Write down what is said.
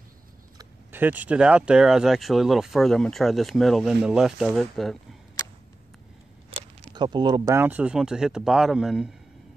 Pitched it out there. I was actually a little further. I'm gonna try this middle than the left of it, but a couple little bounces once it hit the bottom and